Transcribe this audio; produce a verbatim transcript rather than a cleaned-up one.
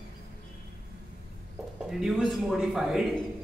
Reduced modified.